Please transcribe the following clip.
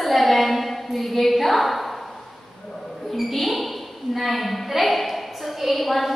11 will get a 29, correct? So 8 1.